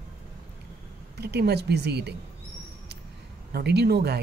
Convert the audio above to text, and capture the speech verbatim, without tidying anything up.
Pretty much busy eating. Now, did you know, guys?